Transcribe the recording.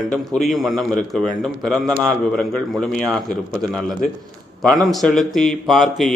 வேண்டும், புரியும் வண்ணம் இருக்க வேண்டும். பிறந்த நாள் விவரங்கள் முழுமையாக இருப்பது நல்லது. பணம் செலுத்தி பார்க்க.